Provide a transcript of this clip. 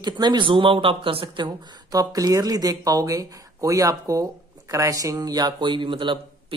कितना भी zoom out आप कर सकते हो तो आप क्लियरली देख पाओगे, कोई आपको क्रैशिंग या कोई भी मतलब।